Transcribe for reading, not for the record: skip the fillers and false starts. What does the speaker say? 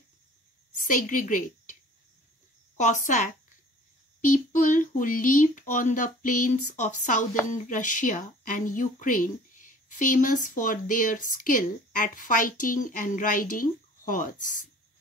Segregate. Cossack, people who lived on the plains of southern Russia and Ukraine, famous for their skill at fighting and riding horse.